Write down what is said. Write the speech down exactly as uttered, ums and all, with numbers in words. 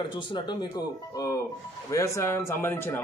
ఇక్కడ చూస్తున్నట్టు మీకు వ్యవసాయానికి సంబంధించిన.